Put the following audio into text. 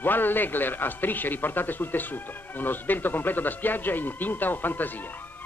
Voile Legler a strisce riportate sul tessuto, uno svelto completo da spiaggia in tinta o fantasia.